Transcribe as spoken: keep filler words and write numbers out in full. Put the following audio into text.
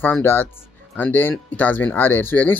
Confirm that, and then it has been added. So you're going to